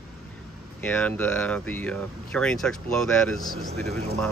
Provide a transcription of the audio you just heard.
And the Ukrainian text below that is the divisional motto.